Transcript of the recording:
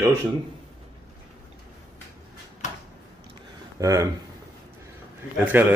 Ocean. It's got